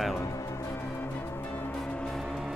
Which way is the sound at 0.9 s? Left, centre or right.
Left.